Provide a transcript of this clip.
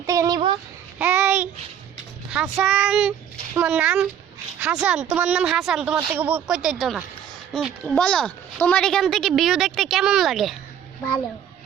থেকে নিব। এই হাসান, তোমার নাম হাসান, তোমার নাম হাসান, তোমার থেকে কইতে তো না। বলো, তোমার এখান থেকে ভিউ দেখতে কেমন লাগে? ভালো।